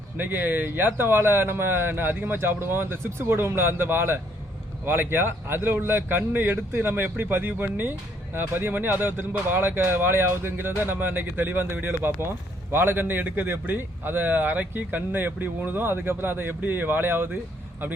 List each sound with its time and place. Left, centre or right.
0.2 s speech: right